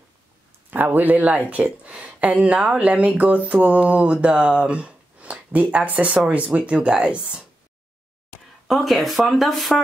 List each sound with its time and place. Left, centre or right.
0.7 s speech: right
8.6 s speech: centre